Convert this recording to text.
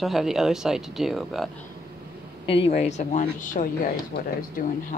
Still have the other side to do, but anyways, I wanted to show you guys what I was doing,